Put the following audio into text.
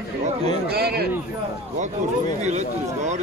Ovako što i mi letili.